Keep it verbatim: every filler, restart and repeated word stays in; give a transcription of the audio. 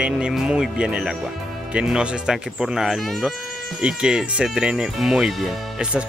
Drene muy bien el agua, que no se estanque por nada del mundo y que se drene muy bien. Estas